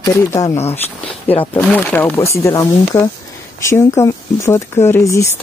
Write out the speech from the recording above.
Dar na, era prea mult, prea obosit de la muncă și încă văd că rezistă.